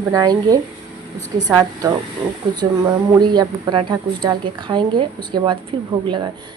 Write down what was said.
बनाएंगे, उसके साथ कुछ मूढ़ी या फिर पराठा कुछ डाल के खाएंगे, उसके बाद फिर भोग लगाएं।